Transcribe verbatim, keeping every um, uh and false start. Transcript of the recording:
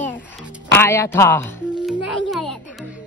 आया था। नहीं आया था।